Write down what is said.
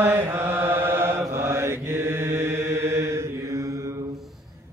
Have I give you.